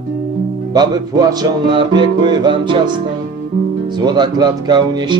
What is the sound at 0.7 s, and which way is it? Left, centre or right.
Music, centre.